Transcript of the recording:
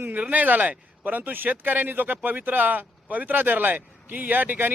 निर्णय झालाय, परंतु शेतकऱ्यांनी जो काही पवित्रा धरलाय की या ठिकाणी.